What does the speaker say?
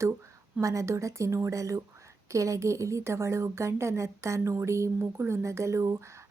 ಮನದೊಡತಿ ನೋಡಲು. ಕೆಳಗೆ ಇಳಿದವಳು ಗಂಡನತ್ತ ನೋಡಿ ಮುಗುಳು ನಗಲು.